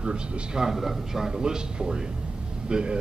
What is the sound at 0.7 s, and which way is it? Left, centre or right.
A man's voice, centre.